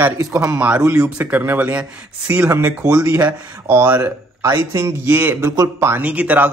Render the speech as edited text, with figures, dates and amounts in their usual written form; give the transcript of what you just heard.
यार इसको हम मारू ल्यूब से करने वाले हैं। सील हमने खोल दी है और I think ये बिल्कुल पानी की तरह।